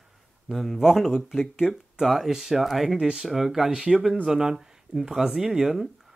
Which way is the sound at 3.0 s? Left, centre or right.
Centre.